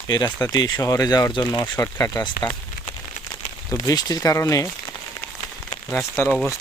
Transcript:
এই রাস্তাটি শহরে যাওয়ার জন্য শর্টকাট রাস্তা। তো বৃষ্টির কারণে রাস্তার অবস্থা।